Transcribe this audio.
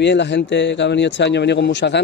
Bien, la gente que ha venido este año ha venido con muchas ganas.